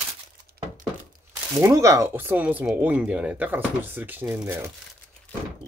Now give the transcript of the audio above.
物がそもそも多いんだよね。だから掃除する気しねえんだよ。